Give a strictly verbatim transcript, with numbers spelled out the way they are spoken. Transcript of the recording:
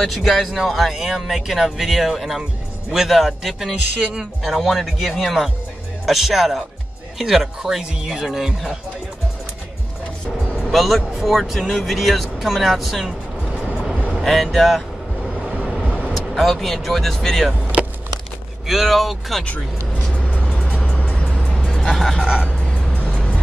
Let you guys know I am making a video and I'm with uh, Dippin' and Shittin', and I wanted to give him a, a shout out. He's got a crazy username. But look forward to new videos coming out soon. And uh, I hope you enjoyed this video. The good old country.